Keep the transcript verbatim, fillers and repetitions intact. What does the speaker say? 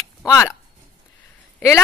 Voilà. Et là,